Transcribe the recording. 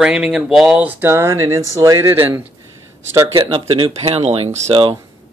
Framing and walls done and insulated, and start getting up the new paneling. So.